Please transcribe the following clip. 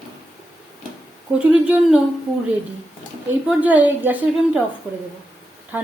কচুরির জন্য পুর রেডি। এই পর্যায়ে গ্যাসের ফ্লেমটা অফ করে দেবো।